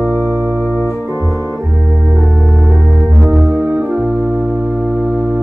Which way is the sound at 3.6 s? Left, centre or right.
Right.